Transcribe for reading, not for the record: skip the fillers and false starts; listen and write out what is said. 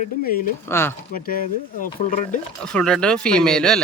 Red mail, മറ്റേത് full red. Full red ഫീമെയിലും അല്ലേ?